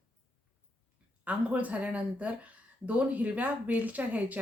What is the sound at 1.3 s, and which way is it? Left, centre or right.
Speech, right.